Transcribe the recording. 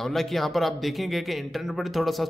Like यहाँ पर आप देखेंगे कि इंटरनेट पर थोड़ा सा।